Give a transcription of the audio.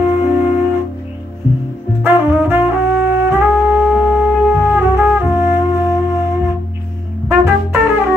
(no speech)